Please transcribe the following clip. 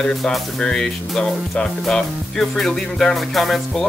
Other thoughts or variations on what we've talked about, feel free to leave them down in the comments below.